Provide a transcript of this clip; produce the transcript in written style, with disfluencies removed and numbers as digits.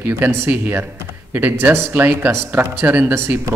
You can see here, it is just like a structure in the C.